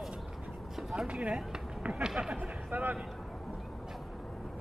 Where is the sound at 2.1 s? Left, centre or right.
Centre.